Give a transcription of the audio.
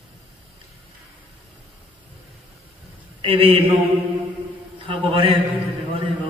Ibintu ntabwo bareba, ntibibareba.